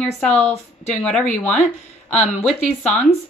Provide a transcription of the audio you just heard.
yourself, doing whatever you want with these songs.